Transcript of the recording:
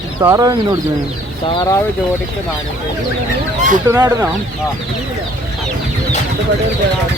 താറാവ് എങ്ങനെ കൊടുക്കുന്നത്? താറാവ് ജോഡിക്ക് 400. കുട്ടനാടിനാ? ആ.